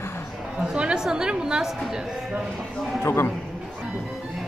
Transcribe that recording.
Sonra sanırım bundan sıkacağız. 조금.